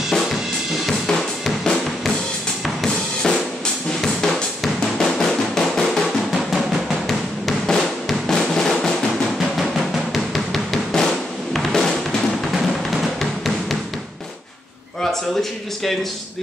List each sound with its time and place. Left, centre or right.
0.8 s drum: centre
9.6 s music: centre
11.5 s drum: centre
12.9 s music: centre